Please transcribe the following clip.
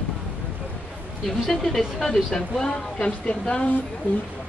Il vous intéressera de savoir qu'Amsterdam compte.